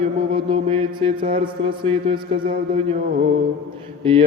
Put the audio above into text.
Йому в одну мить всі царства світу і сказав до нього: